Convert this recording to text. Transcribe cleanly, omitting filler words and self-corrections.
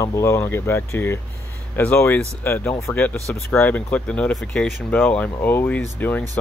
Below and I'll get back to you. As always, don't forget to subscribe and click the notification bell. I'm always doing something.